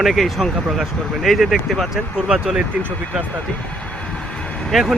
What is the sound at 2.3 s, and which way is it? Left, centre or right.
Speech, centre.